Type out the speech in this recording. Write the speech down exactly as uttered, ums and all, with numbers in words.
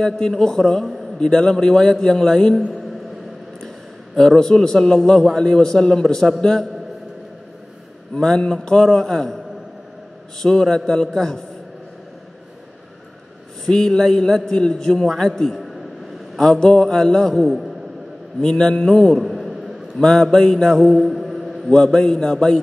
Riwayatin ukhra, di dalam riwayat yang lain, Rasul sallallahu alaihi wasallam bersabda, "Man qara'a surat Al-Kahf fi lailatil jumu'ati adha'a lahu minan nur ma bainahu wa baina.